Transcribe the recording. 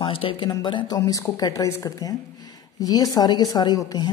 5 type के number हैं, तो हम इसको कैटेगराइज करते हैं। ये सारे के सारे होते हैं।